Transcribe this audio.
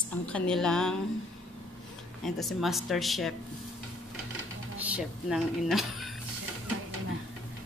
Ang kanilang, ito si Master Chef. Chef ng ina.